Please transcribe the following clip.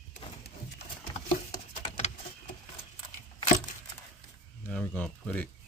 Now we're gonna put it